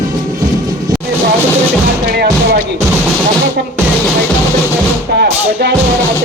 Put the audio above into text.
ಸ್ವಾತಂತ್ರ್ಯ ದಿನಾಚರಣೆಯ ಅಂಗವಾಗಿ ನಮ್ಮ ಸಂಸ್ಥೆಯ ಈ ಮೈದಾನದಲ್ಲಿ ನಡೆದಂತಹ ಧ್ವಜಾರೋಹಣ ಮತ್ತು.